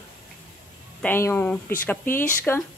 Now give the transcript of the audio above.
Tem um pisca-pisca.